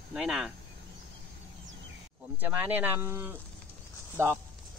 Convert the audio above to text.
น้อยนา ผมจะมาแนะนำ ดอก